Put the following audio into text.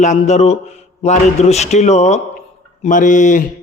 అందరూ వారి దృష్టిలో మరి.